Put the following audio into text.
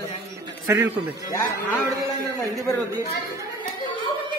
ಸರಿ ಇಳ್ಕೊಂಬೆ. ಹಿಂದಿ ಬರೋದು.